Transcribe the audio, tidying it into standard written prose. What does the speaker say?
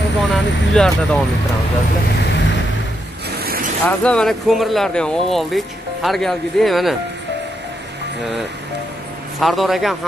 Farzonani uylarida davom ettiramiz, azizlar. Azizlar, mana ko'mirlarni ham olib oldik. Har galgidek mana Sardor akam.